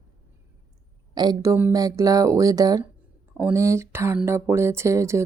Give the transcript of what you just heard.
একদম মেঘলা ওয়েদার, অনেক ঠান্ডা পড়েছে।